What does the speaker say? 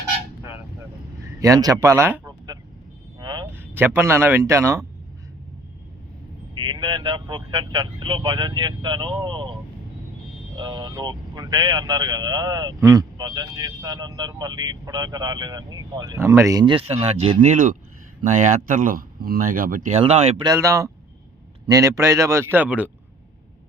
సరే సరే. ఏం చెప్పాలా? అప్పుడు ఒకసారి ఆ? చెప్పండి నాన్న, వింటాను. ఏంటంటే అప్పుడు ఒకసారి చర్చిలో భజన చేస్తాను, నువ్వు ఒప్పుకుంటే అన్నారు కదా. భజన చేస్తానన్నారు, మళ్ళీ ఇప్పటిదాకా రాలేదని కాల్ చేశాను. మరి ఏం చేస్తాను, నా జర్నీలు నా యాత్రలు ఉన్నాయి కాబట్టి. వెళ్దాం, ఎప్పుడు వెళ్దాం? నేను ఎప్పుడు హైదరాబాద్ వస్తే అప్పుడు.